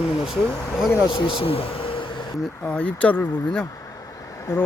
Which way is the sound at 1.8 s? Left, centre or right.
Left.